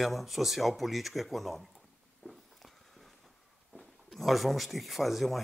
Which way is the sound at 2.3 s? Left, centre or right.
Centre.